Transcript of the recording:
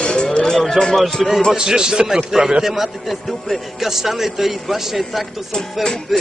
Ziom, masz kurwa 30 sekund prawie. Tematy te z dupy, kasztany to i właśnie tak to są twe łupy.